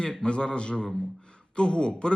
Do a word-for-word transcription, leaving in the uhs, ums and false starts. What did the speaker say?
Ми зараз живемо. Того.